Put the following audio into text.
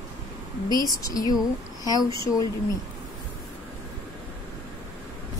Beast you have sold me.